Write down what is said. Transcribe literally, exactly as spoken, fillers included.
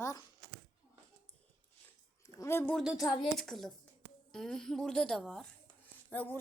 Ve burada tablet kılıf. Burada da var. Ve burada.